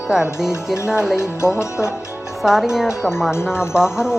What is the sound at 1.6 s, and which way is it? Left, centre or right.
Speech, left.